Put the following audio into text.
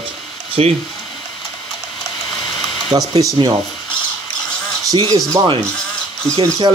See? That's pissing me off. See, it's mine. You can tell.